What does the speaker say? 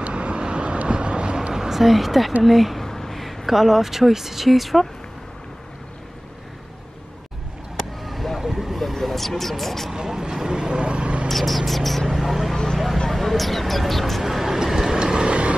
So definitely got a lot of choice to choose from.